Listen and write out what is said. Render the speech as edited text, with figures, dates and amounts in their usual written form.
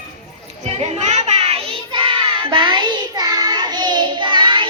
जन्म बाईचा बाईचा एक.